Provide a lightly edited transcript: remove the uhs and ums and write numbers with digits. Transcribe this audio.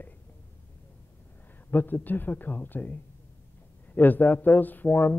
But the difficulty is that those forms